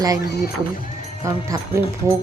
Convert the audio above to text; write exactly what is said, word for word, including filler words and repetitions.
Line দিয়ে পড়ি, কারণ ঠাকুরের ভোগ।